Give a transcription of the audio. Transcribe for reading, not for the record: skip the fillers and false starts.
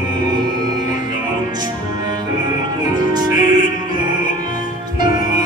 동양 초동 친구.